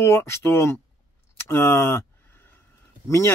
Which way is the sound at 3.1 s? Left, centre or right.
Left.